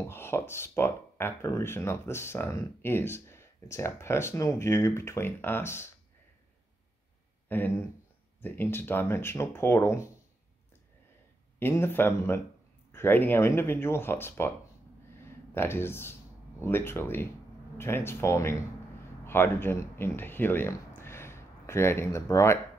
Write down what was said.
Hotspot apparition of the sun is. It's our personal view between us and the interdimensional portal in the firmament, creating our individual hotspot that is literally transforming hydrogen into helium, creating the bright